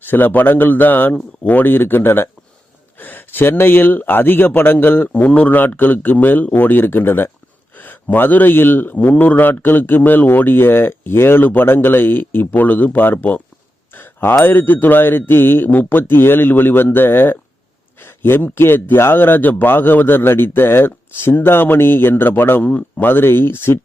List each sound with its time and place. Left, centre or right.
0.0 s a man's voice: left